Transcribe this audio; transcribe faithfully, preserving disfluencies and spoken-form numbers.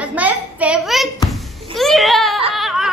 That's my favorite.